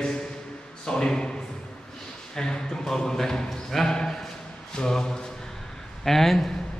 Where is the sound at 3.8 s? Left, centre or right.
Centre.